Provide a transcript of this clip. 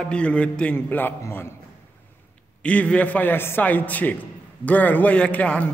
Deal wid ting black, man. Even if a yuh side chick, girl, weh yuh can